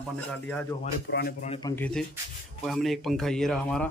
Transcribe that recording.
पर निकाल लिया जो हमारे पुराने पुराने पंखे थे वो हमने एक पंखा ये रहा हमारा।